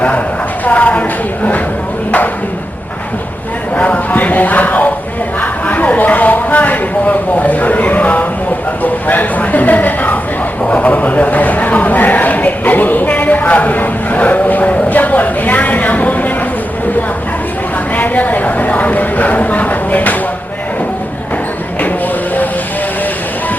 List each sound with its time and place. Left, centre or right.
0.6 s a woman's voice: left
3.8 s a sound: left
4.1 s speech: left
17.9 s speech: left